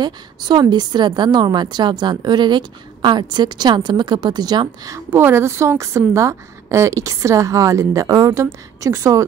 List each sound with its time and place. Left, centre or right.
0.0 s a woman's voice: right
4.9 s a woman's voice: right